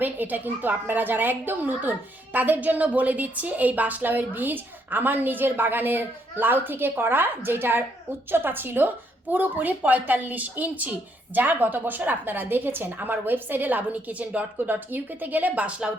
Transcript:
এটা কিন্তু আপনারা যারা একদম নতুন তাদের জন্য বলে দিচ্ছি, এই বাঁশলাউয়ের বীজ আমার নিজের বাগানের লাউ থেকে করা, যেটার উচ্চতা ছিল পুরোপুরি 45 ইঞ্চি, যা গত বছর আপনারা দেখেছেন। আমার ওয়েবসাইটে labonikitchen.co.uk গেলে বাঁশলাউ।